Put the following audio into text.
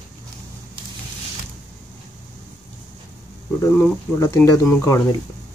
ഇവിടെ ഒന്നും വെള്ളത്തിന്റെ അതൊന്നും കാണുന്നില്ല.